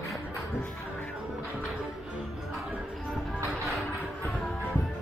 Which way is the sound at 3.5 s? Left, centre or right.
Centre.